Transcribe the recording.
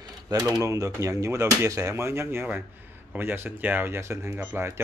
để luôn luôn được nhận những video chia sẻ mới nhất nha các bạn. Còn bây giờ xin chào và xin hẹn gặp lại.